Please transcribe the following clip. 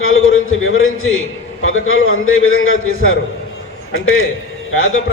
గురించి వివరించి పథకాలు అందే విధంగా చేశారు. అంటే పేద